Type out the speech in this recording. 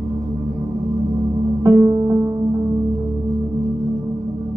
(no speech)